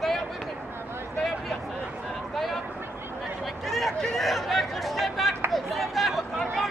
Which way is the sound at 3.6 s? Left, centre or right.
Centre.